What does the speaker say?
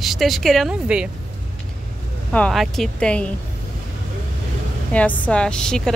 Esteja querendo ver. Ó, aqui tem essa xícara.